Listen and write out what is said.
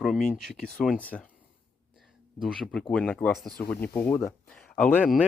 Промінчики сонця. Дуже прикольна, класна сьогодні погода. Але не